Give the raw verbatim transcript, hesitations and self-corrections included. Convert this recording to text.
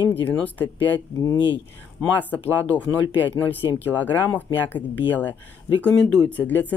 девяносто пять дней. Масса плодов ноль пять — ноль семь килограммов, мякоть белая. Рекомендуется для